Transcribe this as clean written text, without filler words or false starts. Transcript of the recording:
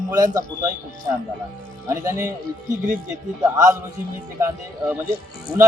मुळ्यांचा फुटाही खूप छान झाला आणि त्याने इतकी ग्रीप घेतली तर आज रोजी मी ते कांदे म्हणजे उन्हाळ्यात.